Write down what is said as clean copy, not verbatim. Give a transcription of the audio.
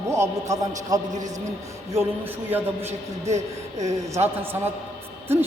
Bu ablukadan çıkabiliriz mi yolunu şu ya da bu şekilde zaten sanatın.